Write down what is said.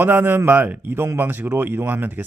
원하는 말 이동 방식으로 이동하면 되겠습니다.